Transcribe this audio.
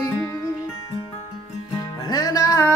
And I